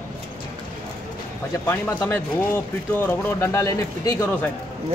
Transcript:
પછી પાણીમાં તમે ધોવો, પીટો, રગડો, દંડા લઈને પીટી કરો સાહેબ.